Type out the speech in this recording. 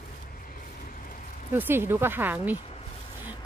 ดูสิ ดูกระถางนี่